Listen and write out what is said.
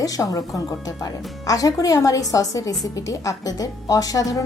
সংরক্ষণ করতে পারেন। আশা করি আমার এই সসের রেসিপিটি আপনাদের অসাধারণ।